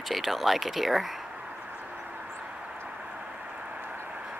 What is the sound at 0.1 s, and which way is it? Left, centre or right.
Speech, centre.